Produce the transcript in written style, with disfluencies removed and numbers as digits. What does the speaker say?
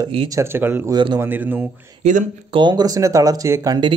ഈ ചർച്ചകളിൽ ഉയർന്നു വന്നിരുന്നു. ഇതും കോൺഗ്രസിന്റെ തളർച്ചയെ.